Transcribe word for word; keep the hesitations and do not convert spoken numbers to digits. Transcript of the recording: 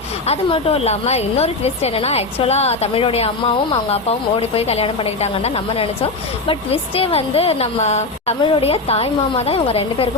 அது மட்டும் இல்லாமல் இன்னொரு ட்விஸ்ட் என்னன்னா, ஆக்சுவலாக தமிழோடைய அம்மாவும் அவங்க அப்பாவும் ஓடி போய் கல்யாணம் பண்ணிக்கிட்டாங்கன்னு தான் நம்ம நினச்சோம். பட் ட்விஸ்டே வந்து நம்ம தமிழுடைய தாய் மாமா தான் இவங்க ரெண்டு பேருக்கும்.